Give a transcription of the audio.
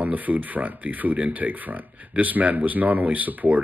On the food front, the food intake front. This man was not only supportive.